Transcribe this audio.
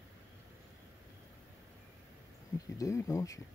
I think you do, don't you?